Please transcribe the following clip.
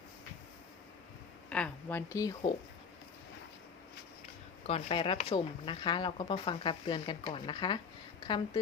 วันที่ 6 ก่อนไปรับชมนะคะ เราก็มาฟังคำเตือนกันก่อนนะคะคำเตือน